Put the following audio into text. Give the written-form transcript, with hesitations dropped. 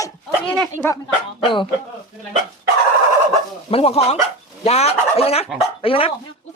นี่นี่ มัน เออ มันห่วงของอย่าไปเลยนะไปเลยนะ